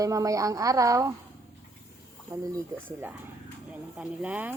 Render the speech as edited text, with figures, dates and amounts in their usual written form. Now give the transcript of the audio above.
Mamaya ang araw, maliligo sila. Ayan ang kanilang.